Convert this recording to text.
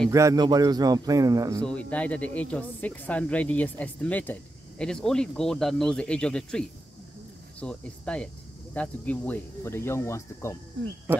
I'm glad nobody was around playing or nothing. So it died at the age of 600 years estimated. It is only God that knows the age of the tree. So it's tired. It has to give way for the young ones to come.